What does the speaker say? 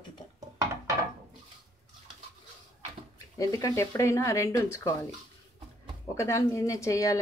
ఎందుకంటే ఎప్పుడైనా రెండు ఉంచుకోవాలి, ఒకదాని మీదనే చేయాలి.